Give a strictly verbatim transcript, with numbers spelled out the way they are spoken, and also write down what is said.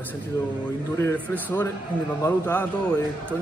Ho sentito indurire il flessore, quindi va valutato e.